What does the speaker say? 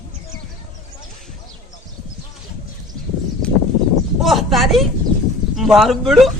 ઓહ તારી, મારું બેડું.